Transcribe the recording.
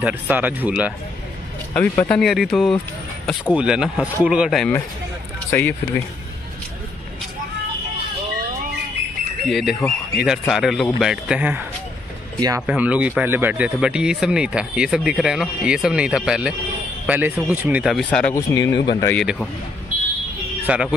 इधर सारा झूला है। अभी पता नहीं यार, ये तो स्कूल है ना, स्कूल का टाइम है, सही है फिर भी। ये देखो इधर सारे लोग बैठते हैं, यहाँ पे हम लोग भी पहले बैठते थे, बट ये सब नहीं था। ये सब दिख रहा है ना, ये सब नहीं था पहले, पहले ये सब कुछ भी नहीं था। अभी सारा कुछ न्यू न्यू बन रहा है। ये देखो सारा कुछ।